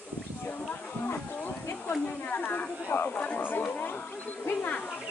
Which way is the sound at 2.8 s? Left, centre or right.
Left.